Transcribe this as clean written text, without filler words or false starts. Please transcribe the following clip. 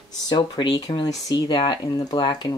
So pretty. You can really see that in the black and